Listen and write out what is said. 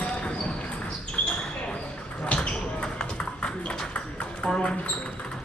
4-1.